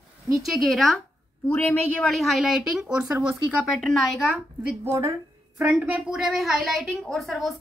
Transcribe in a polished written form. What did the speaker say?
नीचे घेरा पूरे में ये वाली हाईलाइटिंग और स्वारोवस्की का पैटर्न आएगा with border. Front में पूरे में हाईलाइटिंग और स्वारोवस्की।